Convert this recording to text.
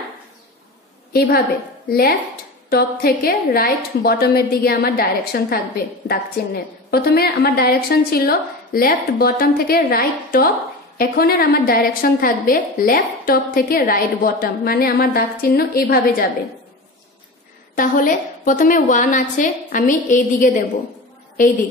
এইভাবে left top থেকে right বটমের দিকে আমার ডাইরেকশন থাকবে দাগ চিহ্নের। প্রথমে আমার ডাইরেকশন ছিল লেফট বটম থেকে রাইট টপ, এখনের আমার ডাইরেকশন থাকবে লেফট টপ থেকে রাইট বটম, মানে আমার দাগ চিহ্ন এইভাবে যাবে। তাহলে প্রথমে 1 আছে, আমি এই দিকে দেব, এই দিকে।